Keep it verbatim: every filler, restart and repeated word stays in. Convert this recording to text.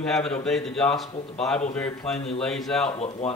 Haven't obeyed the gospel, the Bible very plainly lays out what one